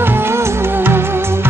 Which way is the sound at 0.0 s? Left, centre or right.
Right.